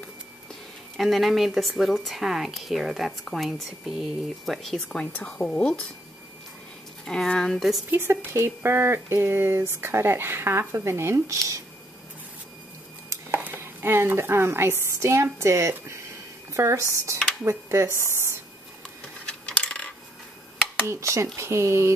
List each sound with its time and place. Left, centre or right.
0.9 s a woman's voice: centre
4.8 s speech: centre
7.1 s speech: centre
7.9 s speech: right
13.1 s a sound: right
15.3 s speech: right
19.2 s computer keyboard: centre
20.8 s speech: right